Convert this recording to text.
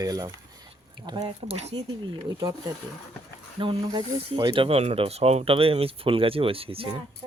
গেলাম। আবার একটা বসিয়ে দিবি ওই টবটাতে, না অন্য গাছ বসিয়ে? ওই টবে অন্য টব, সব টবে আমি ফুল গাছই বসিয়েছি।